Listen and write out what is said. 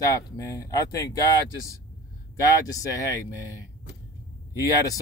Stopped, man. I think God just said, hey, man. He had a